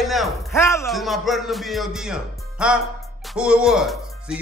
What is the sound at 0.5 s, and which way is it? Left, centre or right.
Speech, centre.